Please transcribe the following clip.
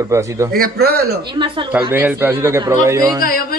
El pedacito. Oiga, pruébelo. Es más saludable. Tal vez el pedacito que probé yo.